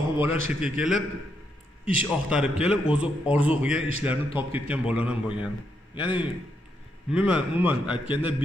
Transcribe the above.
Bolalar shu yerga kelib, ish axtarib kelib, o'zi orzu qilgan ishlarni topib ketgan bolalar ham bo'lgan. Ya'ni umuman aytganda.